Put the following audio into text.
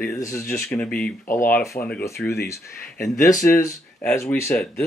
This is just going to be a lot of fun to go through these. And this is, as we said,